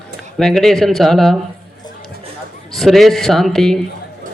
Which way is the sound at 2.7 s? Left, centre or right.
Centre.